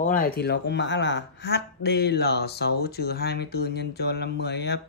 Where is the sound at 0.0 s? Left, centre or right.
Left.